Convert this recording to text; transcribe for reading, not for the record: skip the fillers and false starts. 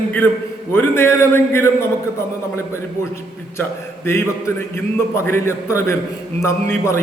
ഒരു നേരമെങ്കിലും നമുക്ക് തന്ന് നമ്മളെ പരിപോഷിപ്പിച്ച ദൈവത്തിന് ഇന്ന് പകലിൽ എത്ര പേർ നന്ദി പറയും?